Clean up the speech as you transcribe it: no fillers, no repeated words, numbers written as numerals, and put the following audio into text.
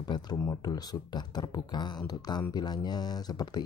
Spreadtrum modul sudah terbuka. Untuk tampilannya seperti